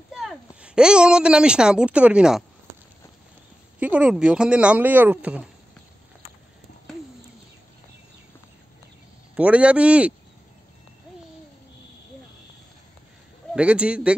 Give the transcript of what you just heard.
এই ওর মধ্যে নামিস না, উঠতে পারবি না। কি করে উঠবি? ওখান দিয়ে নামলেই আর উঠতে পারবি, পড়ে যাবি। দেখেছি, দেখ।